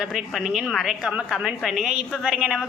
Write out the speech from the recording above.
Celebrate பண்ணீங்கன்னு மறக்காமல் comment பண்ணுங்கள். இப்போ பாருங்கள், நம்ம.